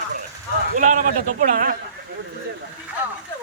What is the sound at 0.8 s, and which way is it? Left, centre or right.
Speech, right.